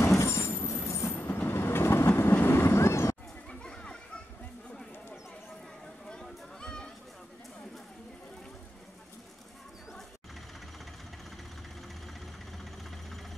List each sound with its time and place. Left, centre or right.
0.0 s train: left
2.3 s vehicle: left
3.6 s children playing: centre
6.6 s a sound: centre